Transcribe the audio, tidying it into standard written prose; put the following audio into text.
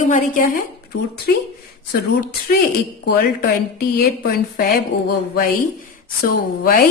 हमारी क्या है? √3। So √3 equal 28.5 over y. So y।